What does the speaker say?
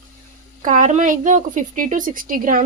కారం అయితే ఒక 50 to 60 grams.